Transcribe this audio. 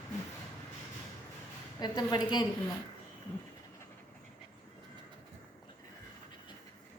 ഒരുത്തൻ പഠിക്കാനിരിക്കുന്നു.